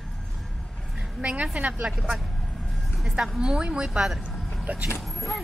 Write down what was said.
Vénganse a Tlaquepaque. Está muy, muy padre. Está chido.